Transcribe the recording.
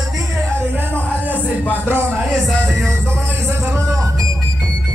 Tigre Arellano, alias El Patrón. Ahí está, señores. ¿Cómo no? Ahí está el saludo.